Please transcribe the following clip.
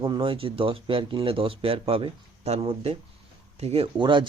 নয় যে 10 পেয়ার কিনলে 10 পেয়ার পাবে, তার মধ্যে থেকে ওরা।